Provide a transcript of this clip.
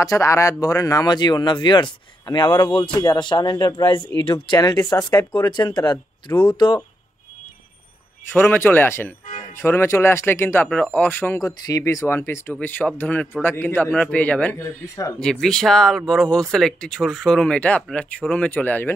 আচ্ছা, 2.5 হাত বহরের নামাজি ওড়না। ভিউয়ার্স, আমি আবারও বলছি, যারা শান এন্টারপ্রাইজ ইউটিউব চ্যানেলটি সাবস্ক্রাইব করেছেন তারা দ্রুত শোরুমে চলে আসেন। শোরুমে চলে আসলে কিন্তু আপনারা অসংখ্য 3 piece, 1 piece, 2 piece সব ধরনের প্রোডাক্ট কিন্তু আপনারা পেয়ে যাবেন। জি, বিশাল বড় হোলসেল একটি শোরুম এটা, আপনারা শোরুমে চলে আসবেন।